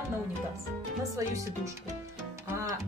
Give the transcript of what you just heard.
На унитаз, на свою сидушку. А